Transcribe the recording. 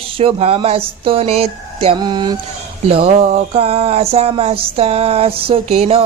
శుభమస్తు నిత్యం. లోకా సమస్తా సుఖినో.